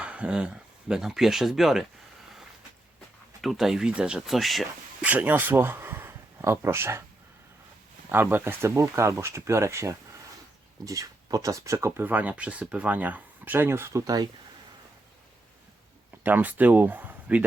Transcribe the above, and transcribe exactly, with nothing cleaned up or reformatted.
Będą pierwsze zbiory. Tutaj widzę, że coś się przeniosło. O proszę. Albo jakaś cebulka, albo szczypiorek się gdzieś podczas przekopywania, przesypywania przeniósł tutaj. Tam z tyłu widać.